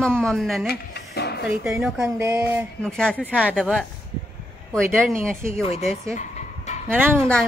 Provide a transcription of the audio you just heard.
ꯃꯝ ꯃꯝꯅꯅꯦ ꯀꯔꯤ ꯇꯧꯔꯤꯅꯣ ꯈꯪꯗꯦ꯫ ꯅꯨꯡꯁꯥꯁꯨ ꯁꯥꯗꯕ ꯋꯦꯗꯔꯅꯤ ꯉꯁꯤꯒꯤ ꯋꯦꯗꯔꯁꯦ꯫ ꯉꯔꯥꯡ ꯅꯨꯡꯗꯥꯡ꯫